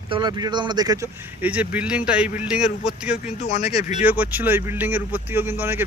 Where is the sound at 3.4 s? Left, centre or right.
Left.